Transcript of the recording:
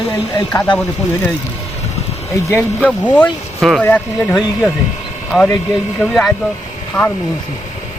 এই কাদা মধ্যে পড়ে হয়েছিল। এই 1.5 বিঘা ভুঁই অ্যাক্সিডেন্ট হয়ে গেছে। আর এই 1.5 বিঘা ভুঁই আজ সার বলছি।